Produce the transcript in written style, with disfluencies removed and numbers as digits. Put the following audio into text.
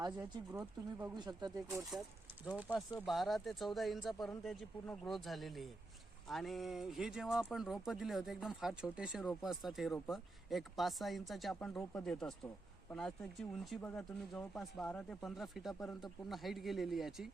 आज याची ग्रोथ तुम्ही बघू शकता, एक वर्षात जवळपास 12 ते 14 इंचापर्यंत याची पूर्ण ग्रोथ झालेली आहे. आणि हे जेव्हा आपण रोपं दिले होते, एकदम फार छोटेसे रोपं असतात हे रोपं, एक 5-6 इंचाचे आपण रोपं देत असतो. पण आज त्याची उंची बघा तुम्ही, जवळपास 12 ते 15 फीटापर्यंत पूर्ण हाईट गेलेली आहे याची.